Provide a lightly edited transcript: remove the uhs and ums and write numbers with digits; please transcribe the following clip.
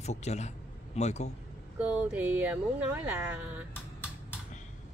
Phục trở lại. Mời cô. Cô thì muốn nói là.